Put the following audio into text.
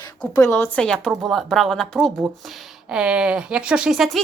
Купила оце, я пробувала, брала на пробу. Якщо 68